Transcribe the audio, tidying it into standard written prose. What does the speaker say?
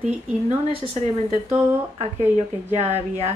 Y no necesariamente todo aquello que ya había.